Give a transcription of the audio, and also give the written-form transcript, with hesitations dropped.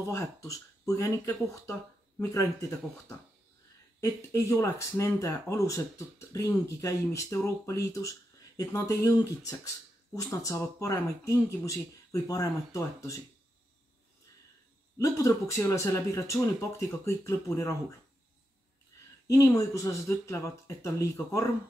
Vahetus põgenike kohta, migrantide kohta. Et ei oleks nende alusetut ringi käimist Euroopa Liidus, et nad ei õngitseks, kust nad saavad paremaid tingimusi või paremaid toetusi. Lõppude lõpuks ei ole selle migratsioonipaktiga kõik lõpuni rahul. Inimõiguslased ütlevad, et ta on liiga karm.